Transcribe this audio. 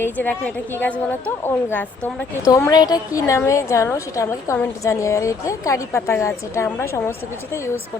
এই যে দেখো, এটা কি গাছ বলো তো? ওল গাছ। তোমরা এটা কি নামে জানো সেটা আমাকে কমেন্টে জানিও। আর এটা কারি পাতা গাছ, এটা আমরা সমস্ত কিছুতে ইউজ করি।